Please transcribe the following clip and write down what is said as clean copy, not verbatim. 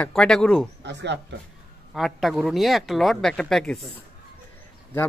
কয়টা গরু? আজকে 8টা। 8টা গরু নিয়ে একটা লট বা একটা প্যাকেজ। যার।